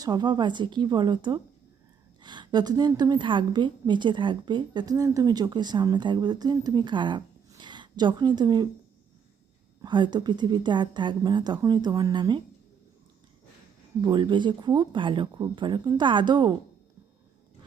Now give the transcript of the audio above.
স্বভাব আছে, কি বলো তো? যতদিন তুমি থাকবে, বেঁচে থাকবে, যতদিন তুমি চোখের সামনে থাকবে, ততদিন তুমি খারাপ। যখনই তুমি হয়তো পৃথিবীতে আর থাকবে না, তখনই তোমার নামে বলবে যে খুব ভালো, খুব ভালো। কিন্তু আদৌ।